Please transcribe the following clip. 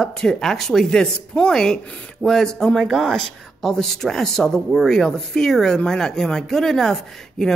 Up to actually this point was, oh my gosh, all the stress, all the worry, all the fear, am I good enough?